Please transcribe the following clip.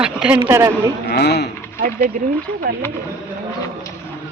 అంతే అంటారండి. అటు దగ్గర నుంచి పర్లేదు.